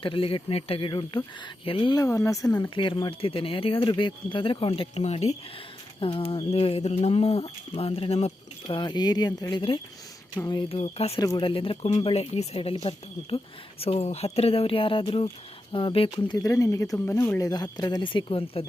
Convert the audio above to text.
ಅಲ್ಲಿ ನೆಟ್ಟ ಗಿಡ ಉಂಟು. ಎಲ್ಲವನ್ನು ಸಹ ನಾನು ಕ್ಲಿಯರ್ ಮಾಡ್ತಿದ್ದೇನೆ. ಯಾರಿಗಾದರೂ ಬೇಕು ಅಂತಾದರೆ ಕಾಂಟ್ಯಾಕ್ಟ್ ಮಾಡಿ. ಇದು ನಮ್ಮ, ಅಂದರೆ ನಮ್ಮ ಏರಿಯಾ ಅಂತ ಹೇಳಿದರೆ ಇದು ಕಾಸರಗೋಡಲ್ಲಿ, ಅಂದರೆ ಕುಂಬಳೆ ಈ ಸೈಡಲ್ಲಿ ಬರ್ತಾ ಉಂಟು. ಸೊ ಹತ್ತಿರದವ್ರು ಯಾರಾದರೂ ಬೇಕು ಅಂತಿದ್ರೆ ನಿಮಗೆ ತುಂಬಾ ಒಳ್ಳೆಯದು, ಹತ್ತಿರದಲ್ಲಿ ಸಿಕ್ಕುವಂಥದ್ದು.